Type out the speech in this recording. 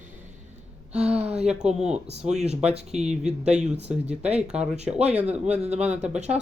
Якому свої ж батьки віддають цих дітей, кажучи: "Ой, в мене немає на тебе часу".